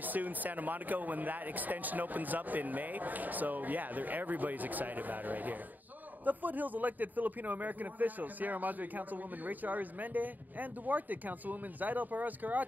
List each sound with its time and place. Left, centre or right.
0.0 s a man's voice: right